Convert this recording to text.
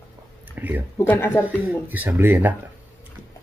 Iya. Bukan acar timun. Iki sambel enak.